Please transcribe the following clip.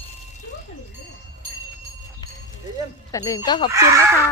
ก่อนอื่นก็ขอบคุณนะคะ